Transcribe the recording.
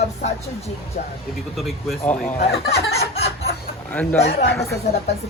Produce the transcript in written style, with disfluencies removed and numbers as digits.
Such a jig-jag. Hindi ko to request. Oo. Ano? Pero nasasarapan si